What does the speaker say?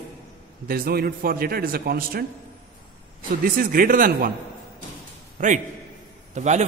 There is no unit for zeta, it is a constant. So this is greater than 1, right? The value